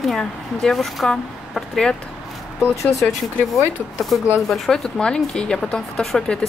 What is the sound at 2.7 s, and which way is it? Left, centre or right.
Speech, left.